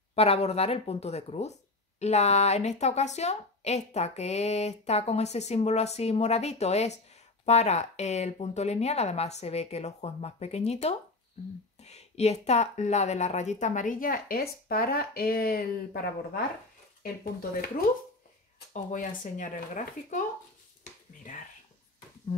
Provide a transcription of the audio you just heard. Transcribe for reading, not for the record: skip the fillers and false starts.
Para bordar el punto de cruz. En esta ocasión, esta que está con ese símbolo así moradito es para el punto lineal, además se ve que el ojo es más pequeñito. Y esta, la de la rayita amarilla, es para bordar el punto de cruz. Os voy a enseñar el gráfico. Mirad.